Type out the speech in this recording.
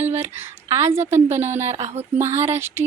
आज आपण बनवणार आहोत महाराष्ट्रीयन.